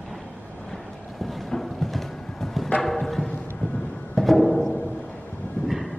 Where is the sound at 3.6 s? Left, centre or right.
Centre.